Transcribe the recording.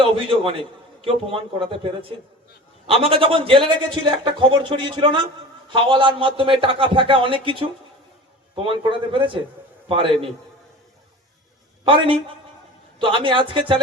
অভিযোগ অনেক, কেউ প্রমাণ করাতে পেরেছে? আমাকে যখন জেলে রেখেছিল একটা খবর ছড়িয়েছিল না, হাওয়ালার মাধ্যমে টাকা ফাঁকা অনেক কিছু, প্রমাণ করাতে পেরেছে? পারেনি, পারেনি। তো আমি আজকে।